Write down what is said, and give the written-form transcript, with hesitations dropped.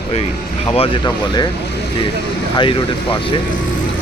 ওই ধাবা যেটা বলে, যে হাই রোডের পাশে।